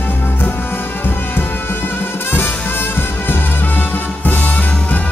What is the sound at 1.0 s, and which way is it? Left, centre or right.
Music, left.